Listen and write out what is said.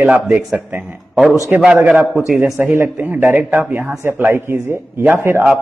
आप देख सकते हैं। और उसके बाद अगर आपको चीजें सही लगते हैं डायरेक्ट आप यहाँ से अप्लाई कीजिए, या फिर आप।